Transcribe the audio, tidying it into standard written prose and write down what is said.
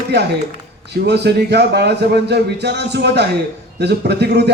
आहे, शिवसैनिक ह्या बाळासाहेबांच्या विचारांसोबत आहे, त्याचं प्रतिकृती.